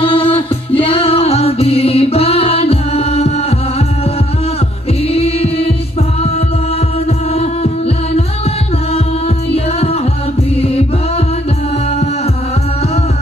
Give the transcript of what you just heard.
Ya Habibana, isfa'lana lana lana ya Habibana.